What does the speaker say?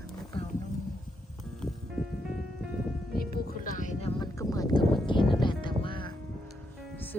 หรือเปล่าเนาะ นี่ปูคุไลเนี่ยมันก็เหมือนกับเมื่อกี้นั่นแหละแต่ว่า